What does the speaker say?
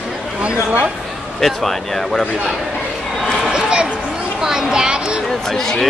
On the glove? It's fine, yeah, whatever you think. It says Groupon, Daddy. I see.